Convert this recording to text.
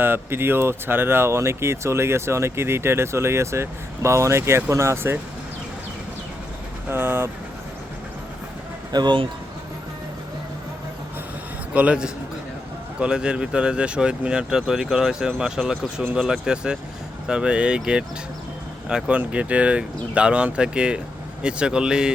প্রিয় স্যারেরা অনেকেই চলে গেছে, অনেকেই রিটায়ার্ডে চলে গেছে বা অনেকে এখনও আছে। এবং কলেজের ভিতরে যে শহীদ মিনারটা তৈরি করা হয়েছে, মাশাআল্লাহ খুব সুন্দর লাগতেছে। তারপরে এই গেট, এখন গেটের দারোয়ান থেকে ইচ্ছা করলেই।